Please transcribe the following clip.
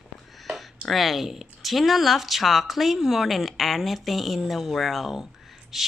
Right. Tina loves chocolate more than anything in the world.